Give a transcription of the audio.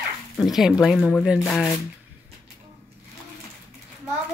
You can't blame them. We've been bad. Mom.